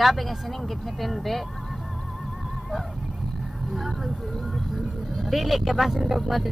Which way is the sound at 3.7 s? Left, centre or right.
Centre.